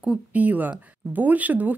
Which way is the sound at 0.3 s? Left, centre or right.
Right.